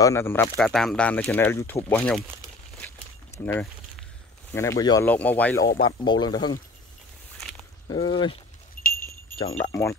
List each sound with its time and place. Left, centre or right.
0.0 s speech: centre
3.4 s speech: centre
7.9 s speech: centre
8.8 s a sound: left
9.6 s speech: centre